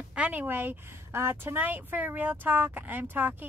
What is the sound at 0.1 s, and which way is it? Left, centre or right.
A woman's voice, centre.